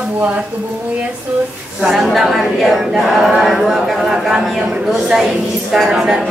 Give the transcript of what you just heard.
Buah tubuhmu Yesus. Santa Maria, Bunda Allah, doakanlah kami yang berdosa ini sekarang dan